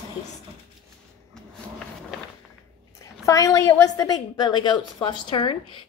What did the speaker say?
Finally, it was the big billy goat's Fluff's turn.